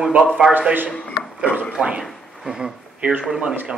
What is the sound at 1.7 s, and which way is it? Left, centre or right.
Speech, right.